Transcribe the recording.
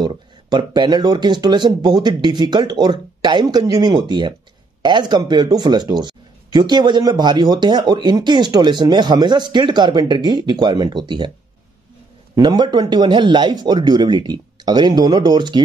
Door. पर panel door की installation बहुत ही डिफिकल्ट और टाइम कंज्यूमिंग होती है as compare to flush doors, क्योंकि ये वजन में भारी होते हैं और इनकी इंस्टॉलेशन में हमेशा स्किल्ड कारपेंटर की रिक्वायरमेंट होती है। नंबर 21 है लाइफ और ड्यूरेबिलिटी। अगर इन दोनों डोर्स की